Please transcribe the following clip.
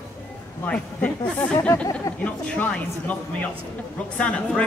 Like this. You're not trying to knock me off. Roxanna, for